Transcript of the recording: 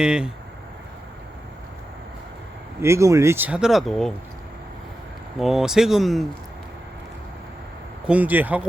예금을 예치하더라도 세금 공제하고.